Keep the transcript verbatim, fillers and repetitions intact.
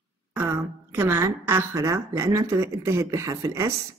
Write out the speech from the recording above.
آه كمان آخرة لأنه انتهت بحرف ال S.